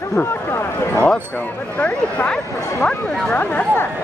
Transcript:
Well, let's go. But 35 for Smuggler's Run, that's not.